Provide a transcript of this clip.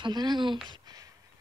Something else.